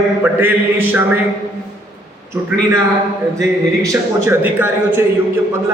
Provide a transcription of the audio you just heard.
પટેલની સામે ચૂંટણીના જે નિરીક્ષકો છે, અધિકારીઓ છે, યોગ્ય પગલાં.